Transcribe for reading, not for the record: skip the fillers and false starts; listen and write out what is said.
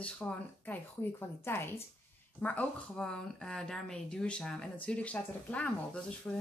Is gewoon, kijk, goede kwaliteit. Maar ook gewoon daarmee duurzaam. En natuurlijk staat er reclame op. Dat is voor